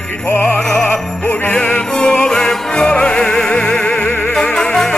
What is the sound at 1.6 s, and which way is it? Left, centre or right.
Music, left.